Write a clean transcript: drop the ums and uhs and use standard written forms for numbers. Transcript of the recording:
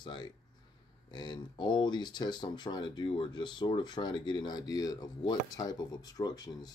Site. And all these tests I'm trying to do are just sort of trying to get an idea of what type of obstructions.